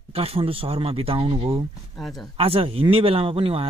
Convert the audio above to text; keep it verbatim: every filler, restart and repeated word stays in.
काठमाडौँ सहरमा बिताउनु भयो। हजुर। आज हिँड्ने बेलामा पनि उहाँ।